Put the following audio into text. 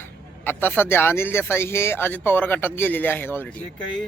आता सध्या अनिल देसाई हे अजित पवार गटात गेलेले आहेत ऑलरेडी. जे काही.